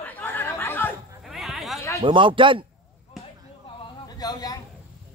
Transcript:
11-9.